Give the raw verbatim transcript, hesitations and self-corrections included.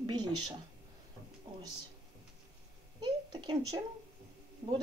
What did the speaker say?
Біліша. Ось. І таким чином буде.